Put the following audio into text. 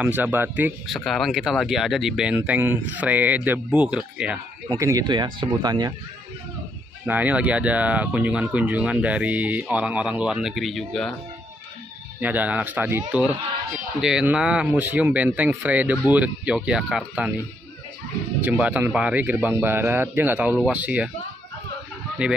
Hamzah Batik. Sekarang kita lagi ada di Benteng Vredeburg ya, mungkin gitu ya sebutannya. Nah, ini lagi ada kunjungan-kunjungan dari orang-orang luar negeri juga. Ini ada anak-anak study tour. Dena Museum Benteng Vredeburg Yogyakarta nih. Jembatan Pari, Gerbang Barat. Dia nggak terlalu luas sih ya. Ini.